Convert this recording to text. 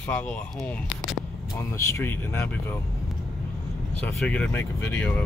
Follow a home on the street in Abbeville. So I figured I'd make a video of